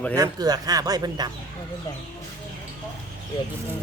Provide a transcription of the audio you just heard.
น้ำเกลือค่ะ บ่ให้เพิ่นดำ บ่ให้เพิ่นดำ เกลือนิดนึง